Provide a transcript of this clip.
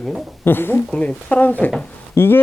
그리고 보면 파란색. 이게.